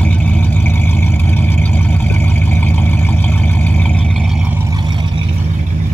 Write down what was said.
(no speech)